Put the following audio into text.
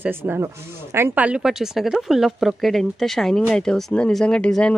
చేస్తున్నాను. అండ్ పళ్ళు పట్టు చూసినా కదా, full of brocade, ఎంత షైనింగ్ అయితే వస్తుందో నిజంగా డిజైన్.